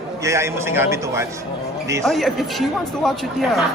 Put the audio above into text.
Yayain mo si Gabbi to watch this. Oh, yeah, if she wants to watch it, yeah.